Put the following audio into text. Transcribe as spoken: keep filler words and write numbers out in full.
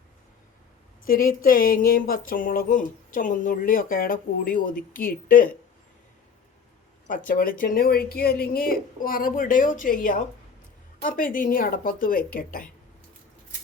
ഇത്തിരി തേങ്ങയും പച്ചമുളകും ചുമന്നുള്ളിയൊക്കെ കൂടെ കൂടി ഒതുക്കിയിട്ട് പച്ച വെളിച്ചെണ്ണ ഒഴിക്കുക, അല്ലെങ്കിൽ വറവിടുകയോ ചെയ്യാം. അപ്പോൾ ഇതിനി അടപ്പത്ത് വെക്കട്ടെ.